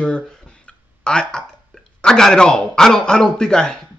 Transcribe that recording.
I got it all. I don't think I